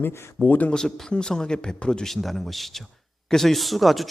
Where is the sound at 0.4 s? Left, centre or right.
Left.